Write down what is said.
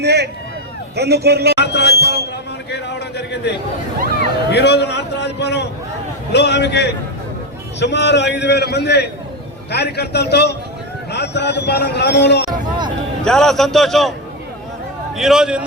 కందుకూరులో north Rajupalem గ్రామానికి రావడం జరిగింది. ఈ రోజు నార్త్ రాజుపాలెంలో ఆమెకి సుమారు 5,000 మంది కార్యకర్తలతో నార్త్ రాజుపాలెం గ్రామంలో చాలా సంతోషం. ఈరోజు.